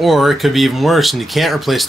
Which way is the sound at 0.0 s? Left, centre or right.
Centre.